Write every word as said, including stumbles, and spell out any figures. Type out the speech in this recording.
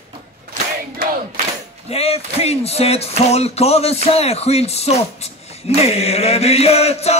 En gång till! Det finns ett folk av en särskild sort nere vid Göta.